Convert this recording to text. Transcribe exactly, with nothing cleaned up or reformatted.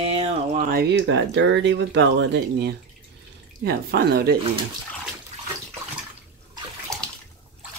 Man alive, you got dirty with Bella, didn't you? You had fun though, didn't you?